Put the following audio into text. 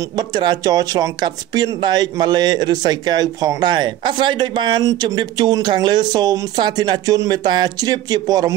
បិទចរាចរណ៍ឆ្លងកាត់ស្ពានដែកម៉ាឡេឬសីកែវផងដែរ។ អាស្រ័យដោយបានជម្រាបជូនខាងលើ សូមសាធារណជនមេត្តាជ្រាបជាព័ត៌